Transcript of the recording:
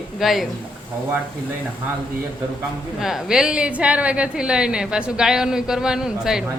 ગાયો. સવારથી લઈને હાલ એક ધરું કામ કર્યું. હા, વહેલી 4 વાગ્યાથી લઈને પાછું ગાયોનું કરવાનું ને સાઈડ.